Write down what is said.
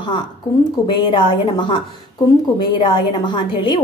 ಕುಂ ಕುಬೇರಾಯ ನಮಃ, ಕುಂ ಕುಬೇರಾಯ ನಮಃ ಅಂತ ಹೇಳಿ.